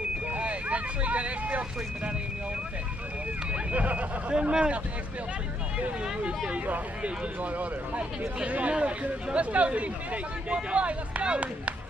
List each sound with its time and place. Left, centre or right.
0.3 s vehicle: right
3.7 s speech: right
4.3 s speech: right
7.9 s speech: right